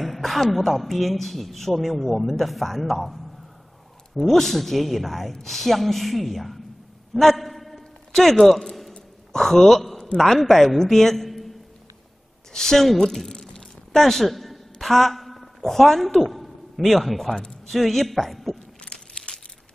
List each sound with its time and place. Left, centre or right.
0.0 s a man's voice: centre
7.2 s a sound: centre
10.1 s a woman's voice: centre
12.5 s a woman's voice: centre
13.3 s a sound: centre
13.9 s a man's voice: centre
18.9 s crumpling: left